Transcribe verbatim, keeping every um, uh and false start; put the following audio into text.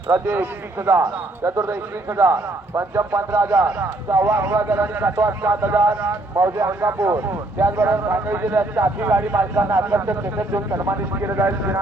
तृतीय एकवीस हजार, चतुर्थ एकवीस हजार, पंचम पंधरा हजार, सहावा अकरा हजार आणि सातवा सात हजार, मौजे अंगापूर. त्याचबरोबर फायनल जिल्ह्यात सातवी गाडी मालकांना आकर्षक चषक देऊन सन्मानित केलं जाईल.